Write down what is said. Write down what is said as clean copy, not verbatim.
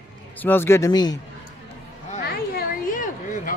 Smells good to me. Hi, how are you? Good.